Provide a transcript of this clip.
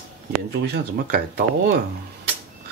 研究一下怎么改刀啊。